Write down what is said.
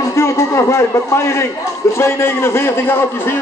Natuurlijk ook nog bij met Meijering, de 2,49 daar op die vierde.